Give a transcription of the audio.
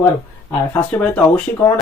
পারো। আর ফার্স্ট পেপারে তো অবশ্যই কমন।